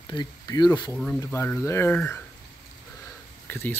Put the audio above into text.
Big, beautiful room divider there. Look at these